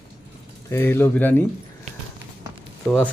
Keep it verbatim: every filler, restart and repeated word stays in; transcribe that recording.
এই হলো বিরিয়ানি। তো।